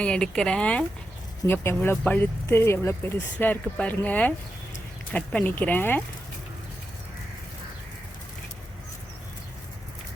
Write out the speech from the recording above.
எடுக்கிறேன். இங்கே எவ்வளோ பழுத்து எவ்வளோ பெருசாக இருக்குது பாருங்கள். கட் பண்ணிக்கிறேன்.